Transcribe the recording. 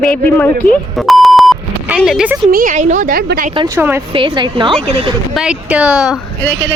Baby monkey. And this is me, I know that, but I can't show my face right now. But.